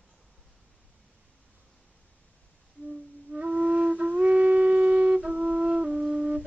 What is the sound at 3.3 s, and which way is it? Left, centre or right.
Flute, right.